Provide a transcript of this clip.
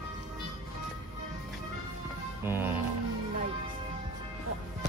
うん。ない。